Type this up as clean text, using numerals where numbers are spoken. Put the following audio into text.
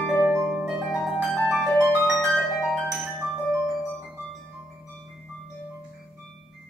(no speech)